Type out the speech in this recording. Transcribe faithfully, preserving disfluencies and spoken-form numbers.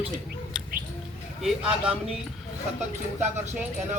છે એ આ ગામની સતત ચિંતા કરશે. એના.